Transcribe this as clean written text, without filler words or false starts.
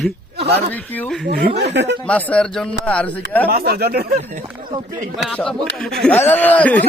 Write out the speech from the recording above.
Barbecue মাছের জন্য আর মাছের জন্য।